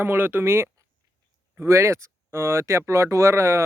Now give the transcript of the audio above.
त्यामुळं तुम्ही वेळेच त्या प्लॉटवर.